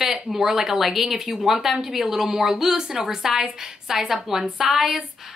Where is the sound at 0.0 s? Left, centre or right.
Right.